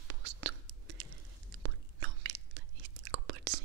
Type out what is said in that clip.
Posto por 95%.